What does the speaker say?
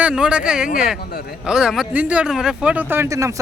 ನೋಡಕ ಹೆಂಗೆ? ಹೌದಾ? ಮತ್ತೆ ನಿಂತು ಹೇಳ್ರಿ ಮರೆ, ಫೋಟೋ ತಗೊಂತೀನಿ ನಮ್ಮ.